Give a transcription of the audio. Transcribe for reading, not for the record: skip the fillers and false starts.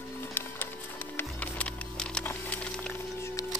(no speech)